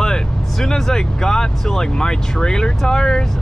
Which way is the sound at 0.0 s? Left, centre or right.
Centre.